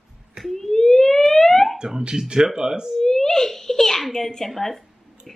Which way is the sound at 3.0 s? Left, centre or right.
Centre.